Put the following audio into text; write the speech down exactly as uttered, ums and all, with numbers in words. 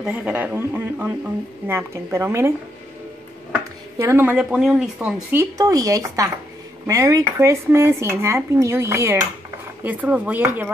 Deja agarrar un, un, un, un napkin, pero miren. Y ahora nomás le pone un listoncito y ahí está. Merry Christmas and Happy New Year. Y estos los voy a llevar.